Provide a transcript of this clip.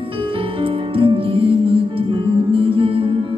Проблема трудная.